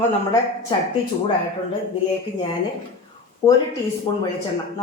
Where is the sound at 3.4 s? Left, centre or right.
Centre.